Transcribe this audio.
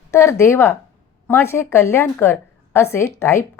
तर देवा माझे कल्याण कर असे टाईप.